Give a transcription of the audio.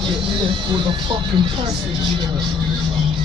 Get left with a fucking passage.